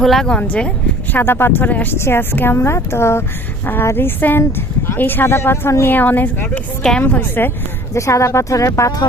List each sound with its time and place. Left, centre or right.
0.0 s speech: centre
0.3 s speech: centre
1.1 s speech: left
2.0 s speech: left
3.9 s speech: left
5.8 s speech: left
7.9 s speech: left